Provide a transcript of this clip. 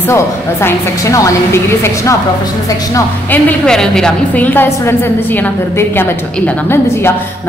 Science സെക്ഷനോ അല്ലെങ്കിൽ degree സെക്ഷനോ professional സെക്ഷനോ എന്തിലേക്ക് വേണമെങ്കിലും തരാം. ഈ ഫെയിൽഡ് ആയ സ്റ്റുഡൻസ് എന്ത് ചെയ്യണം? വെറുതെ ഇരിക്കാൻ പറ്റുമോ? ഇല്ല. നമ്മൾ എന്ത് ചെയ്യുക?